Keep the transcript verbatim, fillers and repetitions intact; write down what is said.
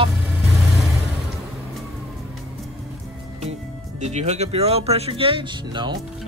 Did you hook up your oil pressure gauge? No.